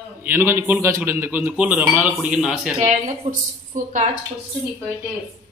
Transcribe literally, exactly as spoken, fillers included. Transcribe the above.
எனக்கு கொஞ்சம் கூழ் காய்ச்சி கொடு. இந்த இந்த கூழ் ரொம்ப நாளாக குடிக்கணும்னு ஆசையாக இருக்கு. தேவையான குடிச்சு காய்ச்சி குடிச்சிட்டு நீ போயிட்டே.